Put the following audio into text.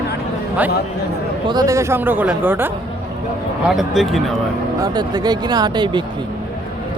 ভাই, কোথা থেকে সংগ্রহ করলেন গরুটা? হাটের দেখি না ভাই। হাটের থেকেই কিনা, হাটেই বিক্রি।